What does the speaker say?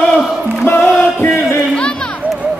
Makilim.